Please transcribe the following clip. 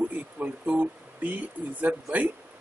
Equal to dz by.